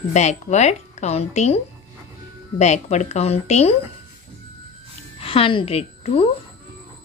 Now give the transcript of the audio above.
Backward counting, backward counting 100 to.